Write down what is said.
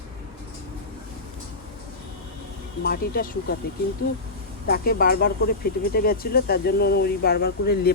মাটিটা শুকাতে, কিন্তু তাকে বারবার করে ফেটে ফেটে গেছিলো, তার জন্য ওই বারবার করে।